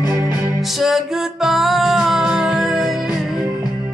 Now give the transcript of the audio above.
Said goodbye.